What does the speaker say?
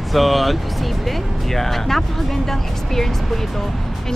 So, Imposible. Yeah. At napakagandang experience po ito. And